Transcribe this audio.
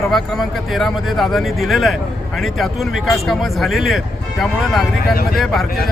प्रभाग क्रमांक 13मध्ये दादांनी दिलेला आहे आणि त्यातून विकास कामं झालेली आहेत. त्यामुळे नागरिकांमध्ये भारतीय